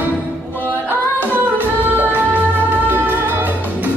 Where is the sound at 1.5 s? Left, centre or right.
Right.